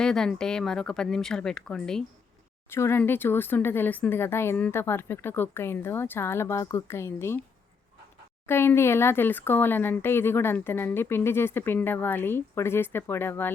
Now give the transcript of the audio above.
లేదంటే మరొక 10 నిమిషాలు పెట్టుకోండి. చూడండి, చూస్తుంటే తెలుస్తుంది కదా ఎంత పర్ఫెక్ట్గా కుక్ అయిందో. చాలా బాగా కుక్ అయింది. కుక్ అయింది ఎలా తెలుసుకోవాలని అంటే ఇది కూడా అంతేనండి. పిండి చేస్తే పిండి అవ్వాలి, పొడి చేస్తే పొడి అవ్వాలి.